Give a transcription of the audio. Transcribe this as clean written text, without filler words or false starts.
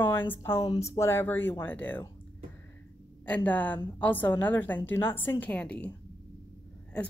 Drawings, poems, whatever you want to do. And also another thing, do not send candy. As